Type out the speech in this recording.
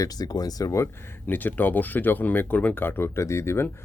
সিকোয়েন্সের ওয়ার্ক। নিচেরটা অবশ্যই যখন মেক করবেন কাটওয়ার্কটা দিয়ে দিবেন।